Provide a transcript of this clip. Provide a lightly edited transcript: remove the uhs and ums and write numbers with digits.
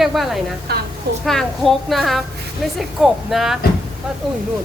รียกว่าอะไรนะ คางคก คางคกนะคะไม่ใช่กบนะว่าอุ้ยนู่น